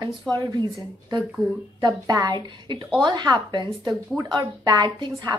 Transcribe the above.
For a reason. The good, the bad, it all happens. The good or bad things happen.